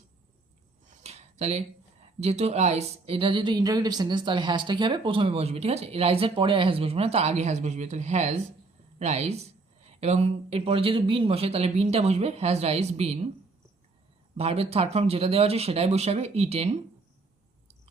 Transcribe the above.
তাহলে যেহেতু রাইস, এটা যেহেতু ইন্টারোগেটিভ সেন্টেন্স, তাহলে হ্যাজটা কী হবে? প্রথমে বসবে, ঠিক আছে? রাইসের পরে হ্যাজ বসবে না, তার আগে হ্যাজ বসবে। তাহলে হ্যাজ রাইস, এবং এরপরে যেহেতু বিন বসে, তাহলে বিনটা বসবে। হ্যাজ রাইস বিন, ভার্বের থার্ড ফর্ম যেটা দেওয়া আছে সেটাই বসাবে, ইটেন।